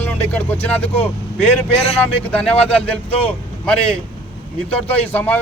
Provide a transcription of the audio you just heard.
నుండి ఇక్కడికి వచ్చినందుకు పేరు పేరున మీకు ధన్యవాదాలు తెలుపుతూ మరి ఇంతటితో ఈ సమావేశం.